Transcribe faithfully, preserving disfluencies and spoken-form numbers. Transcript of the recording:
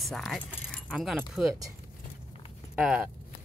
Side, I'm gonna put uh,